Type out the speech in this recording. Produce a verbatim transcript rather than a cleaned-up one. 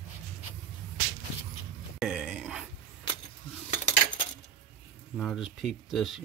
Okay. Now just peep this.